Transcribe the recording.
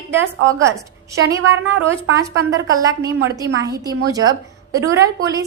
10 August શનિવારના રોજ 5:15 કલાકની મળતી માહિતી મુજબ રૂરલ પોલીસ.